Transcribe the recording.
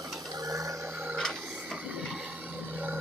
(no speech)